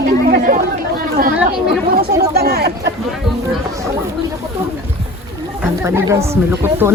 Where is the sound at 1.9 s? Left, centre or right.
Right.